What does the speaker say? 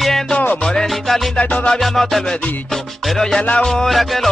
Viendo, morenita linda, y todavía no te lo he dicho, pero ya es la hora que lo